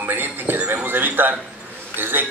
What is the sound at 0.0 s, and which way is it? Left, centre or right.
Music, right.